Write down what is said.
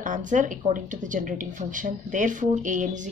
Answer according to the generating function. Therefore, an is